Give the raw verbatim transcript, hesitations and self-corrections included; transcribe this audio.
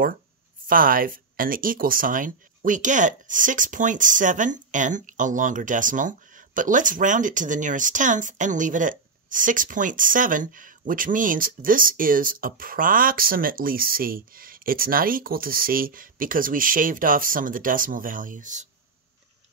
Five, and the equal sign, we get six point seven and a longer decimal, but let's round it to the nearest tenth and leave it at six point seven, which means this is approximately C. It's not equal to C because we shaved off some of the decimal values.